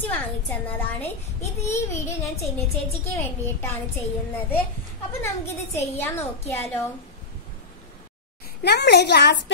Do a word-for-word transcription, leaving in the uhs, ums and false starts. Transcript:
വാങ്ങിച്ചെന്നതാണ് ഇത്. ഈ വീഡിയോ ഞാൻ ചിന്നു ചേച്ചിക്ക് വേണ്ടിയിട്ടാണ് ചെയ്യുന്നത്. അപ്പൊ നമുക്കിത് ചെയ്യാൻ നോക്കിയാലോ. നമ്മൾ ഗ്ലാസ്.